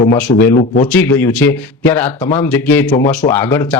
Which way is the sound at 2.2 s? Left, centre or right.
Centre.